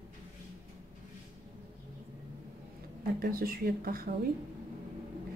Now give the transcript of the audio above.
ال pinceau شوية بقى خاوي.